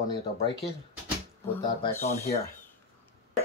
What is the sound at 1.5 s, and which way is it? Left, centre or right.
Speech, centre.